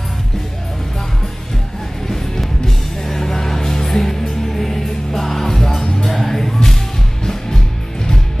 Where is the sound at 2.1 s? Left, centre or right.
Centre.